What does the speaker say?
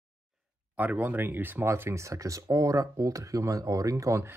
Are you wondering if smart rings such as Oura, Ultrahuman or RingConn